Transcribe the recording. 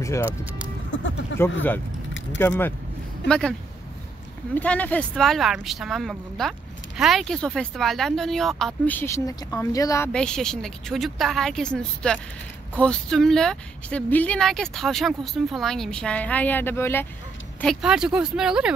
Bir şey artık. Çok güzel. Mükemmel. Bakın. Bir tane festival varmış, tamam mı, burada? Herkes o festivalden dönüyor. 60 yaşındaki amca da 5 yaşındaki çocuk da, herkesin üstü kostümlü. İşte bildiğin herkes tavşan kostümü falan giymiş. Yani her yerde böyle tek parça kostümler olur ya.